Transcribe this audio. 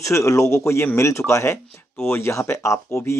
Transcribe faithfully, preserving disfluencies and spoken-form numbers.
कुछ लोगों को ये मिल चुका है, तो यहाँ पे आपको भी।